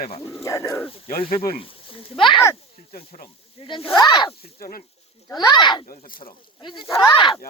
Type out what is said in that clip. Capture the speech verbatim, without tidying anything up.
해봐. 연습은 연습은 실전처럼, 실전처럼, 실전은 실전은 연습처럼. 연습처럼.